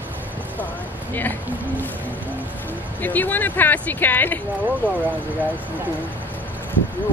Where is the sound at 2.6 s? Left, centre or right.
Left.